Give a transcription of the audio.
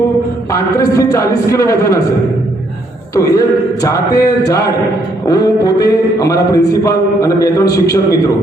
35થી 40 kilo વજન હશે. તો એ જાતે ઝાડ હું પોતે, અમારા પ્રિન્સિપાલ અને બે ત્રણ શિક્ષક મિત્રો.